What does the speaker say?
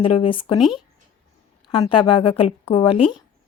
ఇందులో వేసుకుని అంతా బాగా కలుపుకోవాలి.